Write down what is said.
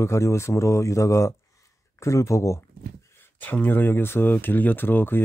가리웠으므로 유다가 그를 보고 창녀로 여겨서 길 곁으로 그의.